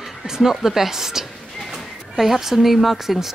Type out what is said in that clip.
It's not the best. They have some new mugs in.